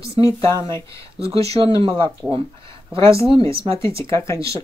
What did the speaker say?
Сметаной, сгущенным молоком. В разломе, смотрите, как они.